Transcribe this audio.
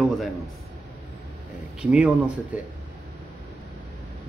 うございます。君を乗せて。